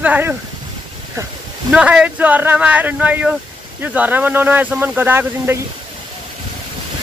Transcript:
नुहायो झरनामा आएर नुहाइयो, यो झरनामा ननुहाएसम्म गधाको जिन्दगी।